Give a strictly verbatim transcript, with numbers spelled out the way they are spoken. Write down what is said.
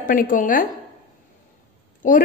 பண்ணிக்கோங்க. ஒரு